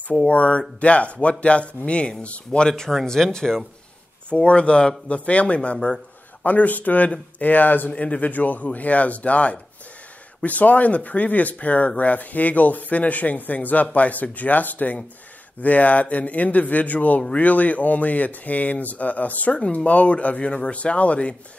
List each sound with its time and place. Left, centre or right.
0.3 s speech: left
3.1 s speech: centre
4.3 s speech: left
6.4 s speech: left
7.9 s speech: left
8.2 s speech: left